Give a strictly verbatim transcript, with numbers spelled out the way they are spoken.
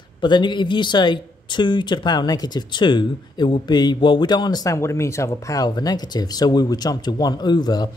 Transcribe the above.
But then if you say two to the power of negative two, it would be, well, we don't understand what it means to have a power of a negative, so we would jump to one over.